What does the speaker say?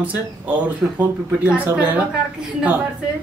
से, और उसमें फोन पे पेटीएम सब रहेगा। नंबर से।